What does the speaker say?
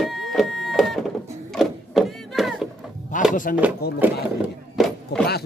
Paso sanu ko lo paso. Ko paso.